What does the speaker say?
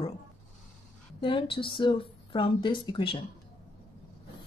Then to solve from this equation.